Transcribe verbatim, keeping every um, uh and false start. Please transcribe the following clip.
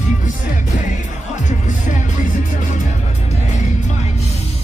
Percent pain, hundred percent reason to remember the name. Mike.